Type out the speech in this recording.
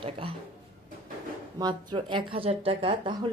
টাকা, মাত্র 1000 টাকা। তাহলে।